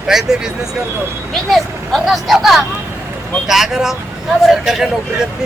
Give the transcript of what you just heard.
काही ते बिझनेस करतो. बिझनेस रस्त्यावर का? मग काय करावं? का बरं? सरकार काय नोकरी देत नाही.